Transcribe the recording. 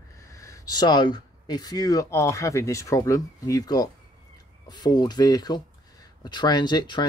So if you are having this problem and you've got a Ford vehicle, a Transit